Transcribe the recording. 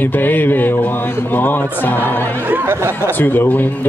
Baby, one more time to the window.